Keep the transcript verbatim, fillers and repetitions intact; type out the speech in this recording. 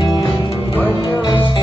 (no speech)